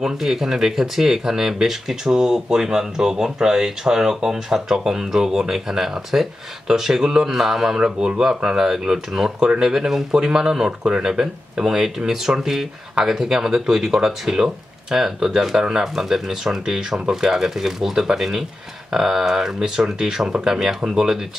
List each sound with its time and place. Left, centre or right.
0.0 s speech: centre